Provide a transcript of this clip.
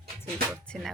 কিছুই করছি না।